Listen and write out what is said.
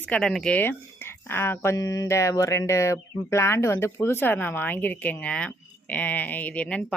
கார்டனுக்கு கொஞ்சம் ஒரு 2 பிளான்ட் வந்து புதுசாக நான் வாங்கியிருக்கேங்க. இது என்னென்னு.